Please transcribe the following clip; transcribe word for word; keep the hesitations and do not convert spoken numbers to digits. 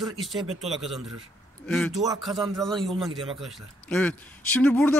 İsteyen beddua kazandırır. Evet. Biz dua kazandıranların yolundan gidelim arkadaşlar. Evet. Şimdi burada